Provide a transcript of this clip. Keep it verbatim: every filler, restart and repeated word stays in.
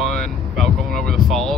About going over the falls.